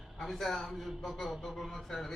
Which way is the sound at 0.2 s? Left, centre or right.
Centre.